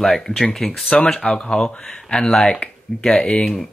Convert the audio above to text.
Like drinking so much alcohol and like getting